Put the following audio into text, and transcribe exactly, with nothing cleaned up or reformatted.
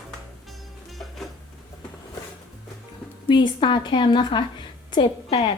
V Star Cam นะคะ เจ็ดแปด